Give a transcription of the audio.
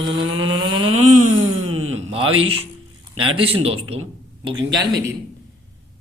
Maviş, neredesin dostum? Bugün gelmedin.